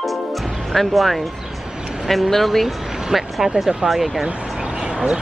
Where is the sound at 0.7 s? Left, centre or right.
Centre.